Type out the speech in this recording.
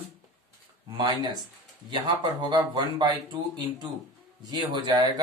Minus यहां पर होगा 1/2 इंटू ये हो जाएगा।